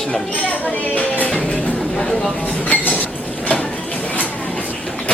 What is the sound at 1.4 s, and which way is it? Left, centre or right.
Music, left.